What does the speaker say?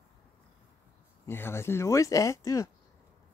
Ja, was ist los, ey, du?